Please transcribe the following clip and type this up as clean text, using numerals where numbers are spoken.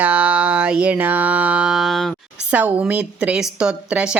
സൗമിത്രി സ്തോത്ര.